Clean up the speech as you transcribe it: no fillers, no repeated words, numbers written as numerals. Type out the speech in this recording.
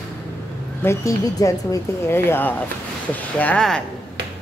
May TV dyan sa waiting area. Social.